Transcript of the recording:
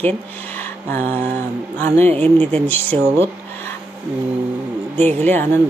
Экен. Аны эмнеден ичсе болот деги эле анын.